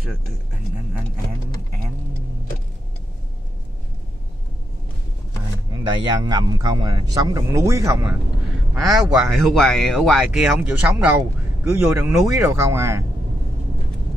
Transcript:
Anh đại gia ngầm không à, sống trong núi không à. Má hoài ở ngoài kia không chịu sống đâu, cứ vô trong núi rồi không à.